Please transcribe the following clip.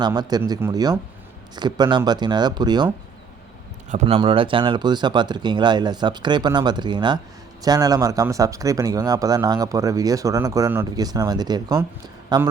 நாம் தெரிஞ்சுக்க முடியும். ஸ்கிப் பண்ணாமல் பார்த்தீங்கன்னா தான் புரியும். அப்புறம் நம்மளோட சேனலை புதுசாக பார்த்துருக்கீங்களா, இல்லை சப்ஸ்கிரைப் பண்ணால் பார்த்துருக்கீங்கன்னா சேனலை மறக்காமல் சப்ஸ்கிரைப் பண்ணிக்கோங்க. அப்போ தான் நாங்கள் போடுற வீடியோஸ் உடனுக்குடன் நோட்டிஃபிகேஷனாக வந்துகிட்டே இருக்கும். நம்ம.